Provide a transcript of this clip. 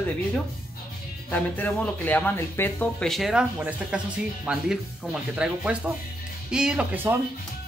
De vidrio. También tenemos lo que le llaman el peto, pechera, o en este caso sí, mandil, como el que traigo puesto. Y lo que son